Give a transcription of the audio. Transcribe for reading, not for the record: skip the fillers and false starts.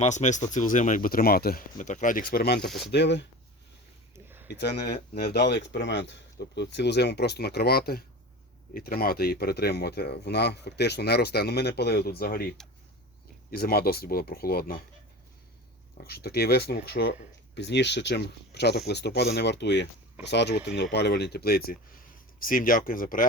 Нема смисла цілу зиму якби тримати. Ми так раді експерименту посадили. І це не вдалий експеримент. Тобто цілу зиму просто накривати і тримати її, перетримувати. Вона фактично не росте. Ну, ми не палили тут взагалі. І зима досить була прохолодна. Так що такий висновок, що пізніше, ніж початок листопада, не вартує висаджувати в неопалювальній теплиці. Всім дякую за перегляд.